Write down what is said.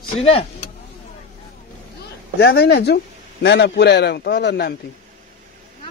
श्रीना जाँदैन जाउँ, नाना पुऱ्याएर आउँ तल नाम्थी।